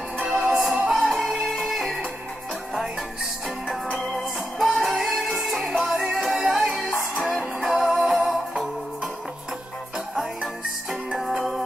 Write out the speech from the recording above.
Somebody I used to know. Somebody, somebody that I used to know. I used to know.